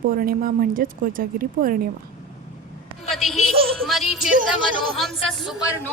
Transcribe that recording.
पौर्णिमा म्हणजेच कोजागिरी पौर्णिमा. पतिः मरीचिर्दमनो हंसः सुपर्णो.